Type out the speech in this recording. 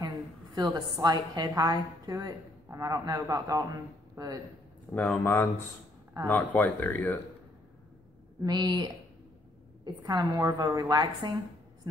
Can feel the slight head high to it. I don't know about Daulton, but... No, mine's not quite there yet. Me, it's kind of more of a relaxing.